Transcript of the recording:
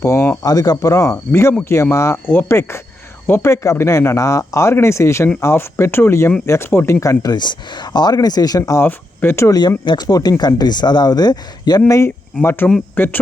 அதுக்கப்புறம் மிக முக்கியமாக ஒபெக். ஒபெக் அப்படின்னா என்னென்னா Organisation of Petroleum Exporting Countries. Organisation of Petroleum Exporting Countries, அதாவது எண்ணெய் மற்றும்